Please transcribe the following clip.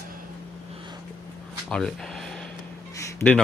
あれ、連絡。